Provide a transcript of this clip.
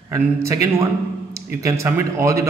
And second one, you can submit all the